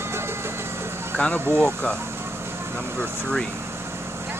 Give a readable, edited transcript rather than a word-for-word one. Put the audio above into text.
Kaneboka, number 3.